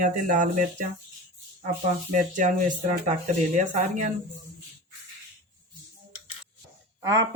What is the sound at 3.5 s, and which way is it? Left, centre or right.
Speech, right.